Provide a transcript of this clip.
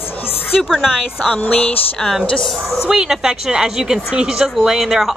He's super nice on leash, just sweet and affectionate. As you can see, he's just laying there.